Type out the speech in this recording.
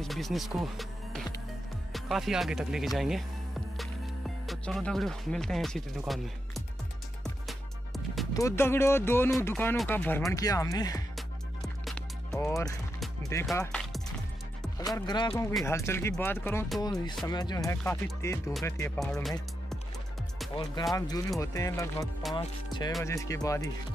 इस बिजनेस को काफ़ी आगे तक लेके जाएंगे। तो चलो दगड़ियों, मिलते हैं सीधे दुकान में। तो दगड़ियों, दोनों दुकानों का भ्रमण किया हमने और देखा। अगर ग्राहकों की हलचल की बात करूं तो इस समय जो है काफ़ी तेज़ धूप रहती है पहाड़ों में, और ग्राहक जो भी होते हैं लगभग 5-6 बजे के बाद ही।